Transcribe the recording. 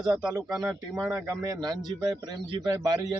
તાલુકાના ટીમાણા ગામે નાનજીભાઈ પ્રેમજીભાઈ બારૈયા.